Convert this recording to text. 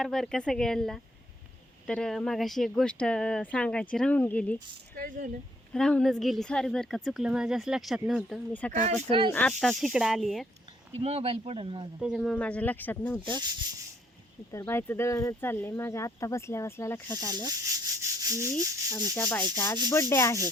बरं का सगळ्यांना. तर मागाशी एक गोष्ट सांगायची राहून गेली. काय झालं? राहूनच गेली, सॉरी बरं का, चुकलं, माझ्याच लक्षात नव्हतं. मी सकाळपासून आत्ताच इकडं आली आहे. ती मोबाईल पडन माझा. त्याच्यामुळे माझ्या लक्षात नव्हतं. तर बाईचं दळणच चाललंय. माझ्या आत्ता बसल्या बसल्या लक्षात आलं की आमच्या बाईचा आज बड्डे आहे.